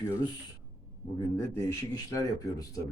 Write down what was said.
Yapıyoruz. Bugün de değişik işler yapıyoruz tabii.